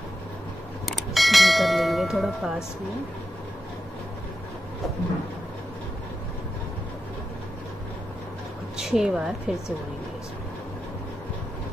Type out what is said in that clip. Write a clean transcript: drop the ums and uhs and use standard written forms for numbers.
इस तरह कर लेंगे थोड़ा पास में और 6 बार फिर से बुनेंगे इसमें।